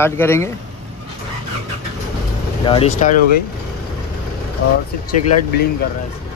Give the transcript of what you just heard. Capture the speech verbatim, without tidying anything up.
Start करेंगे, गाड़ी start हो गई और सिर्फ check light blink कर रहा है।